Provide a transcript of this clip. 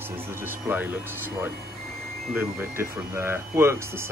The display looks a slight little bit different there. Works the